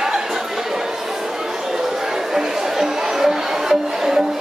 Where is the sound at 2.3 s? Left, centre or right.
Centre.